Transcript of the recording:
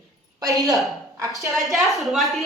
पहिलं, अक्षराच्या सुरुवातीला.